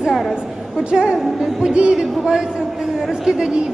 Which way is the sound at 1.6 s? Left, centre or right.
Centre.